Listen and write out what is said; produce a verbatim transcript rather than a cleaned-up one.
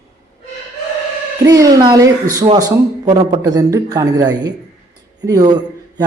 கிரியைகளினாலே விசுவாசம் பூரணப்பட்டதென்று காண்கிறாயே என்று யோ.